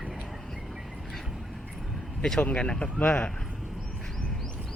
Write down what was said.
ไปชมกันนะครับว่า